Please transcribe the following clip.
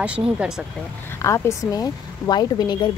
नहीं कर सकते। आप इसमें वाइट विनेगर।